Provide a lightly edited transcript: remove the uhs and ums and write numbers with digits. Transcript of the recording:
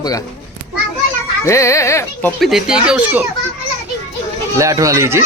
बघा. ए ए ए, पप्पी देते क्या उसको? लय आठवण आली हिची.